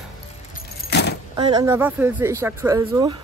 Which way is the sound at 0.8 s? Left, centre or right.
Left.